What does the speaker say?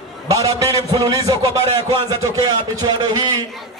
Mara mbili mfululizo kwa mara ya kwanza tokea michuano hii.